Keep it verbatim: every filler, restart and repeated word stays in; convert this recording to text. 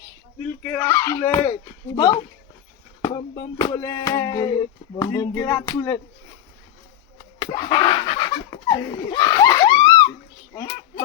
દિલ કે રાત ખુલે. બમ બમ બમ બોલે. દિલ કે રાત ખુલે.